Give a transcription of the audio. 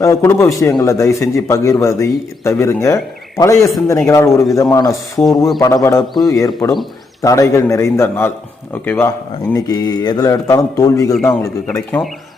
குடும்ப விஷயங்களை தயவு செஞ்சு பகிர்வதை தவிருங்க. பழைய சிந்தனைகளால் ஒரு விதமான சோர்வு, படபடப்பு ஏற்படும். தடைகள் நிறைந்த நாள். ஓகேவா? இன்னைக்கு எதில் எடுத்தாலும் தோல்விகள் தான் உங்களுக்கு கிடைக்கும்.